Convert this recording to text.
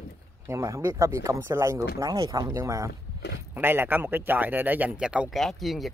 Nhưng mà không biết có bị công xe lay ngược nắng hay không, nhưng mà đây là có một cái chòi đây để dành cho câu cá, chuyên về.